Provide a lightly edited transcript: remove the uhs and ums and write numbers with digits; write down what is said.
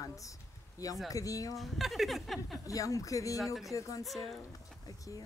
E é um bocadinho o que aconteceu aqui.